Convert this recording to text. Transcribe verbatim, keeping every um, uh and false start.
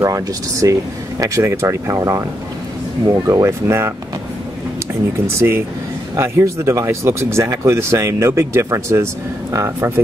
On just to see. Actually, I think it's already powered on. We'll go away from that, and you can see uh, here's the device. Looks exactly the same. No big differences. Uh, front facing.